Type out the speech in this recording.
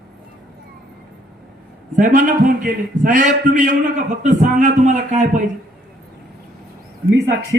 साहेबांना फोन केले, साहेब तुम्ही येऊ नका, फक्त सांगा तुम्हाला काय पाहिजे. मी साक्षी.